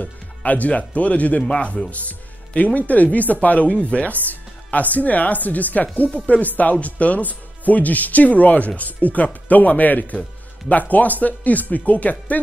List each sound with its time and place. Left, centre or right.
0.5 s speech: left